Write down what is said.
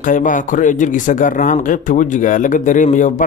Qaybaha kore ee jirkiisa, gaar ahaan qaybta wejiga, laga dareemayo.